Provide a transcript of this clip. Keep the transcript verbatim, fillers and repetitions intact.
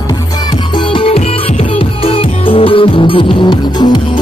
(no speech)